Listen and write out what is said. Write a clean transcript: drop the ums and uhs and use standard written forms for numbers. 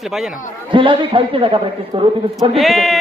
पाहिजे ना. जिलेबी खायची नका प्रॅक्टिस करू तुम्ही स्पर्धेची.